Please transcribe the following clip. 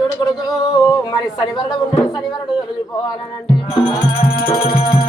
కొడుకు మరి శనివారుడు ఉన్నాడు, శనివారుడు తొలగిపోవాలనంటే.